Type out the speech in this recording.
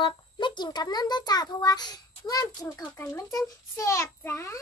มากินกับนำเด้อจ้า เพราะว่ายามกินเข้ากันมันจั่งแซ่บจ้า